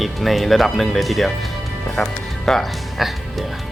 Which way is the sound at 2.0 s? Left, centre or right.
Centre.